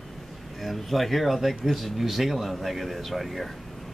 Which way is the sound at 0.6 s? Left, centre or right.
Centre.